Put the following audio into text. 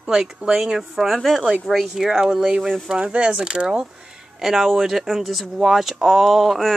Like, laying in front of it, like right here, I would lay in front of it as a girl, and I would just watch all